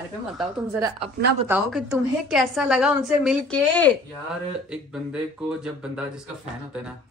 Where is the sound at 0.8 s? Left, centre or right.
Centre.